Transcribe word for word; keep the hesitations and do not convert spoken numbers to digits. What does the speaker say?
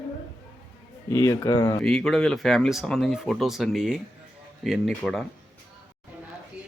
ఈ యొక్క ఇవి కూడా వీళ్ళ ఫ్యామిలీకి సంబంధించిన ఫొటోస్ అండి ఇవన్నీ కూడా.